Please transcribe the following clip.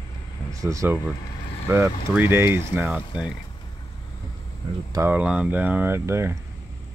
This is over about 3 days now, I think. There's a power line down right there.